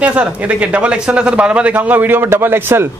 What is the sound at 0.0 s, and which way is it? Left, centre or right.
A man's voice, centre.